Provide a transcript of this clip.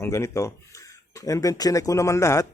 Ganito. And then chinek ko naman lahat.